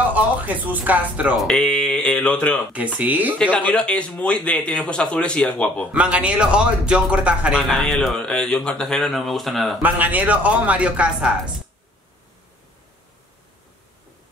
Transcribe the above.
O Jesús Castro. El otro. ¿Que sí? Que Camilo es muy de tiene ojos azules y es guapo. Manganiello o Jon Kortajarena. Manganiello. Jon Kortajarena no me gusta nada. Manganiello o Mario Casas.